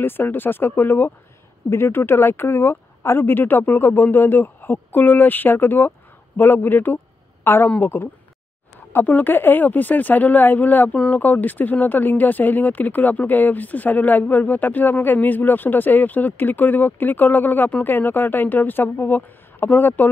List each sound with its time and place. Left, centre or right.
0.0 s speech: left